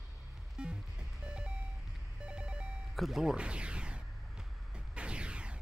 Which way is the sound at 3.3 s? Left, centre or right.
Centre.